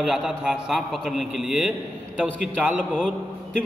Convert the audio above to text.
जाता था सांप पकड़ने के लिए, तब उसकी चाल बहुत तीव्र।